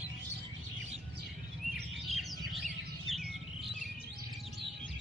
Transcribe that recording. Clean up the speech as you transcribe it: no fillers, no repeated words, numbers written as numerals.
(no speech)